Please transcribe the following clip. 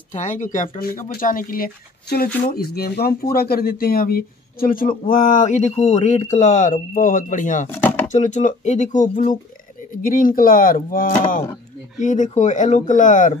Thank you Captain America बचाने के लिए। चलो चलो इस गेम को हम पूरा कर देते हैं अभी। चलो चलो, वाह ये देखो रेड कलर, बहुत बढ़िया। चलो चलो ये देखो blue green colour, वाह ये देखो येलो कलर।